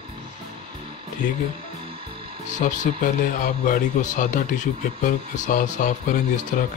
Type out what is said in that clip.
ठीक है, सबसे पहले आप गाड़ी को सादा टिश्यू पेपर के साथ साफ़ करें, जिस तरह।